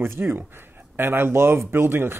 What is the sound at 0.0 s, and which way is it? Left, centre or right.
Speech, right.